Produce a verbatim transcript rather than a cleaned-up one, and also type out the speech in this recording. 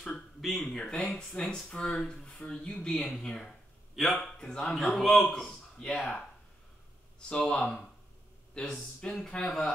For being here. Thanks, thanks for for you being here. Yep. Because I'm the You're host. Welcome. Yeah. So um, there's been kind of a.